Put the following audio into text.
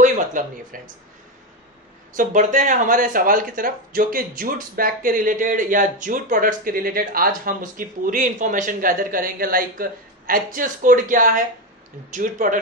कोई मतलब नहीं है फ्रेंड्स। सो बढ़ते हैं हमारे सवाल की तरफ, जो कि जूट बैग के रिलेटेड या जूट प्रोडक्ट्स के रिलेटेड। आज हम उसकी पूरी इंफॉर्मेशन गैदर करेंगे, like HS code क्या है जूट प्रोडक्ट।